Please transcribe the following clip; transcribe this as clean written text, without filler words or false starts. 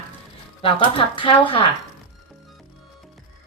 เราก็พับเข้าค่ะ